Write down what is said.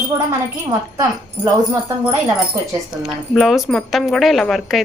కూడా మనకి మొత్తం బ్లౌజ్ మొత్తం కూడా ఇలా వర్క్ వచ్చేస్తుంది మనకి. బ్లౌజ్ మొత్తం కూడా ఇలా వర్క్.